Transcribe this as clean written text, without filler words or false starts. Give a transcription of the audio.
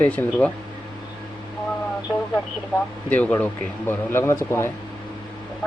आहे सिंधुदुर्ग? देवगड, शिरगाव. देवगड, ओके. बरं, लग्नाचं कोण आहे?